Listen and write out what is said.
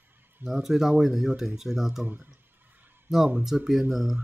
然后最大位能又等于最大动能。那我们这边呢，